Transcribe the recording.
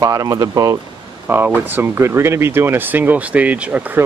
Bottom of the boat with some good, we're going to be doing a single stage acrylic.